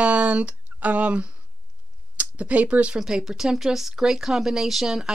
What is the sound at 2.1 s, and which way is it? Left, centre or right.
Speech, centre.